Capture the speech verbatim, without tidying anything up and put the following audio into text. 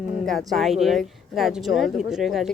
বাইরের গাছের গোড়ায় সব জল দেবো। গাছগুলো আর ভিতরের গাছ।